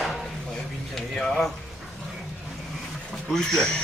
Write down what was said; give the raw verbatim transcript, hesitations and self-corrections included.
Vallahi billahi ya. Bu işte.